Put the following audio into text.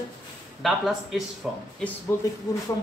Da plus S form. S বলতে কোন form?